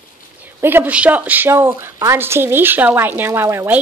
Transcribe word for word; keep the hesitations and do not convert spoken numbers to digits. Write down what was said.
We could show, show on T V show right now while we're waiting.